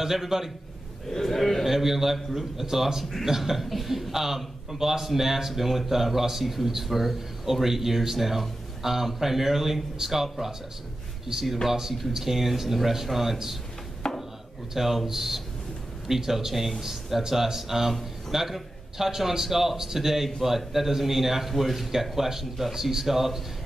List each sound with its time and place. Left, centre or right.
0.0 s speech: centre
1.1 s a man's voice: centre
1.6 s a man's voice: centre
11.3 s speech: centre
12.2 s speech: centre
14.0 s a sound: centre
14.7 s speech: centre